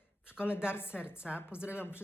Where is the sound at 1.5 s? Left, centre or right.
Right.